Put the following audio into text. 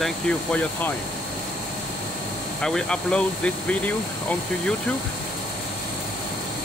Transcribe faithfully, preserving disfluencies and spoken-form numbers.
Thank you for your time. I will upload this video onto YouTube.